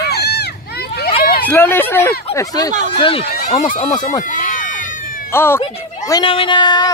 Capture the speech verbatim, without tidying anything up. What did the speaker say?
Slowly, slowly. Eh, slowly, slowly. Almost, almost, almost. Oh, winner, winner.